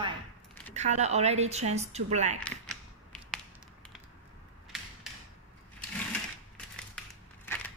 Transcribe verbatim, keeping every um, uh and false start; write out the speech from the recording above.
The color already changed to black.